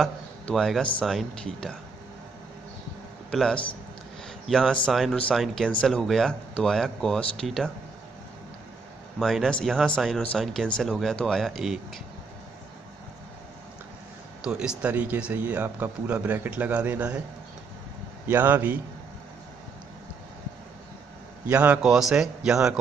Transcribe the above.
तो आएगा sine theta plus यहाँ साइन और साइन कैंसिल हो गया तो आया cos theta minus यहाँ साइन और साइन कैंसिल हो गया तो आया 1। तो इस तरीके से ये आपका पूरा ब्रैकेट लगा देना है। यहाँ भी यहाँ कॉस है, यहाँ।